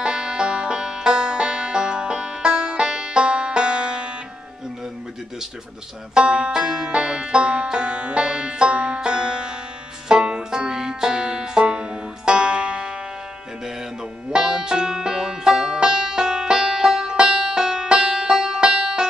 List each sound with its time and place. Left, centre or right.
0.0 s music: right
6.1 s banjo: right
10.0 s music: right
11.6 s banjo: right
14.3 s banjo: centre